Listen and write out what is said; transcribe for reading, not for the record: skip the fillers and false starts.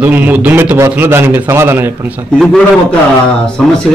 దుమ్మెత్తిపోతున్నారు. దానికి మీరు సమాధానం చెప్పండి సార్. ఇది కూడా ఒక సమస్య.